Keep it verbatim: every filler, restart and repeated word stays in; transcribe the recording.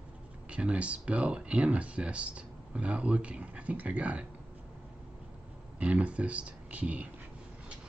Can I spell amethyst without looking? I think I got it. Amethyst key.